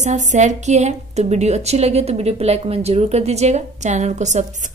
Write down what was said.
साथ शेयर किए हैं। तो वीडियो अच्छी लगे तो वीडियो पर लाइक कमेंट जरूर कर दीजिएगा, चैनल को सब्सक्राइब।